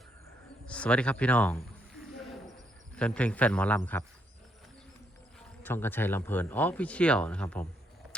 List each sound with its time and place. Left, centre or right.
0.7 s speech: centre
2.9 s speech: centre
5.6 s speech: centre